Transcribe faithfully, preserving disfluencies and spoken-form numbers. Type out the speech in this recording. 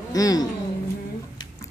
Mm.